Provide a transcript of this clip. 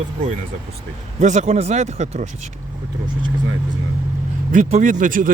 Зброю не запустити. Ви закони знаєте хоч трошечки? Хоч трошечки, знаєте, знаю. Відповідно до